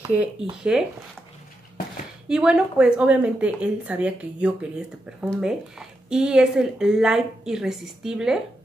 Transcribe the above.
G y G. Y bueno, pues obviamente él sabía que yo quería este perfume. Y es el Live Irresistible.